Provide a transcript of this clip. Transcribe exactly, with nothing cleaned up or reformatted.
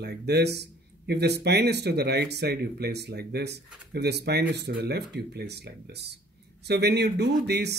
Like this. If the spine is to the right side, you place like this. If the spine is to the left, you place like this. So when you do these